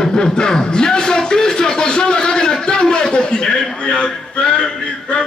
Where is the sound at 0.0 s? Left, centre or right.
Left.